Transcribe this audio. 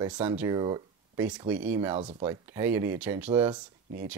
They send you basically emails of like, hey, you need to change this, you need to